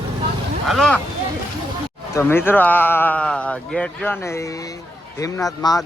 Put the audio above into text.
હાલો. તો મિત્રો, આ ગેટ જો ને એ ભીમનાથ.